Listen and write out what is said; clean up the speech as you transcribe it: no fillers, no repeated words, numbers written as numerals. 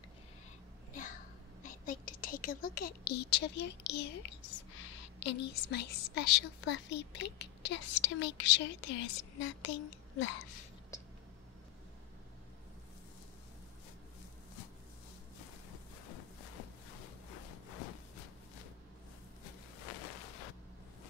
Now, I'd like to take a look at each of your ears and use my special fluffy pick just to make sure there is nothing left.